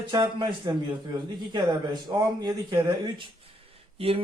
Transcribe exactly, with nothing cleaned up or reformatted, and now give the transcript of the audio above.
Çarpma işlemi yapıyoruz. iki kere beş on, yedi kere üç yirmi.